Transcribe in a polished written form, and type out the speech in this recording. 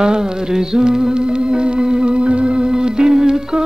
आरज़ू दिल को।